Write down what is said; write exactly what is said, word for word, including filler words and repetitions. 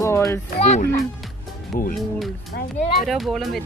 Balls. Ball. Ball. ഓരോ ബോളും.